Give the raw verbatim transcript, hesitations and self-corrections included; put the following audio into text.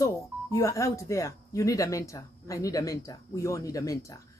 So you are out there, you need a mentor. I need a mentor. We all need a mentor.